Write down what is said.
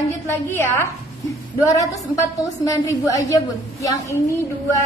Lanjut lagi ya. 249.000 aja Bun. Yang ini